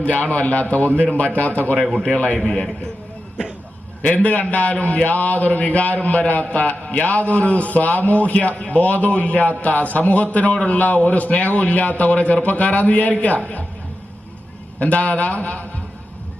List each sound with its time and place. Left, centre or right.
0.0 s a man's voice: left
2.0 s a man's voice: left
4.0 s a man's voice: left
14.8 s a man's voice: left